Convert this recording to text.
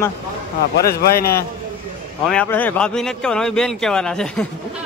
હા, પરેશભાઈ ને હવે આપણે છે ભાભીને જ કહેવાના, હવે બેન કહેવાના છે.